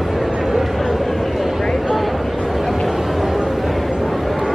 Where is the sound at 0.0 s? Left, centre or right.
Centre.